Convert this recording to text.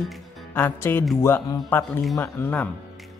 AC2456.